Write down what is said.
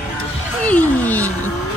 Hey.